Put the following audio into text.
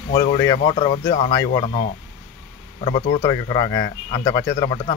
உங்களுடைய மோட்டரை வந்து ஆன் ஆகி ஓடணும், ரொம்ப தூரத்தில் இருக்கிறாங்க, அந்த பட்சத்தில் மட்டும்தான்.